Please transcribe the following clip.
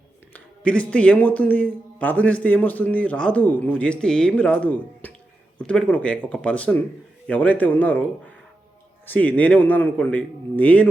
పిలిస్తే ఏమవుతుంది? ప్రార్థన చేస్తే ఏమొస్తుంది? రాదు. నువ్వు చేస్తే ఏమి రాదు. గుర్తుపెట్టుకుని ఒక పర్సన్ ఎవరైతే ఉన్నారో, నేనే ఉన్నాను అనుకోండి, నేను.